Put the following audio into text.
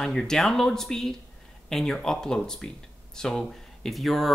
On your download speed and your upload speed. So if your